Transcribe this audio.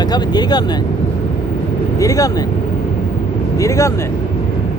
Tabii delikanlı. Delikanlı. Delikanlı.